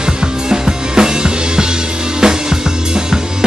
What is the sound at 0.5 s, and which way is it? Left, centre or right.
Music, centre.